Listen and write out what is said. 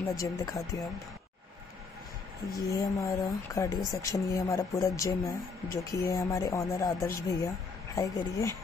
मैं जिम दिखाती हूँ अब। ये हमारा कार्डियो सेक्शन, ये हमारा पूरा जिम है, जो कि ये हमारे ऑनर आदर्श भैया, हाय करिए।